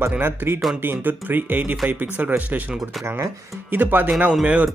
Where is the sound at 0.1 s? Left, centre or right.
Right.